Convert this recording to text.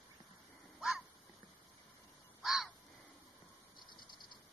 (no speech)